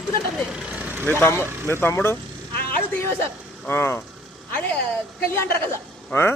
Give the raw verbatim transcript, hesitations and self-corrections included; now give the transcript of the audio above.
ఎందుకంటుంది? మీ తమ్ము మీ తమ్ముడు? ఆ- ఆడు దెయ్యమే సార్. ఆ. ఆడే కళ్యాణ్ అంటారు కదా. ఆ?